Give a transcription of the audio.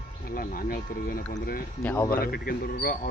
ಅಲ್ಲ, ನಾನು ಹೇಳ್ತಿರೋದು ಏನಪ್ಪ ಅಂದರೆ ಯಾವ ಬರಲ್ಲ. ಕಟ್ಕೊಂಡ್ರು.